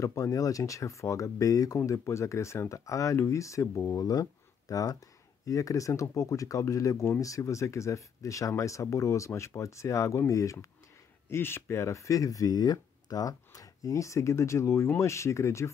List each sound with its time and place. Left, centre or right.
0.0 s speech: left